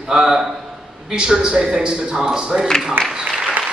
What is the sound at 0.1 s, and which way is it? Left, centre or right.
A man's voice, centre.